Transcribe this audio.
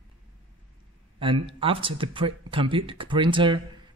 And after the printer